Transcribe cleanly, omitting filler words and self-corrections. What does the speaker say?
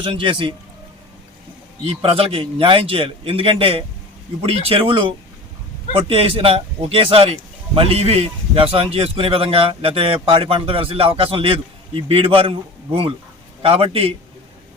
చేసి ఈ ప్రజలకి న్యాయం చేయాలి. ఎందుకంటే ఇప్పుడు ఈ చెరువులు కొట్టేసిన ఒకేసారి మళ్ళీ ఇవి వ్యవసాయం చేసుకునే విధంగా లేకపోతే పాడి పంటలతో వెలసిల్లే అవకాశం లేదు ఈ బీడుబారు భూములు. కాబట్టి.